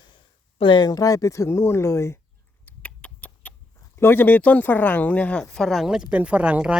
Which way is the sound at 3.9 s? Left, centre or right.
Left.